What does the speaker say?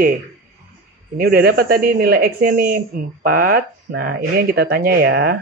Ini udah dapat tadi nilai X-nya nih, 4. Nah, ini yang kita tanya ya.